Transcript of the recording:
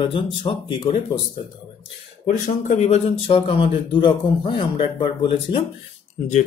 বিভাজন ছক কি করে প্রস্তুত হবে। পরিসংখ্যা বিভাজন ছক আমাদের দু রকম হয়। আমরা একবার বলেছিলাম যে